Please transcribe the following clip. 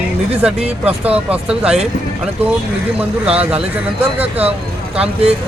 निधीसाठी प्रस्तावित आहे आणि तो निधी मंजूर झाल्याच्या नंतर काम ते.